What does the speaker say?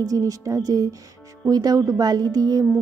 জিনিসটা যে উইদাউট বালি দিয়ে।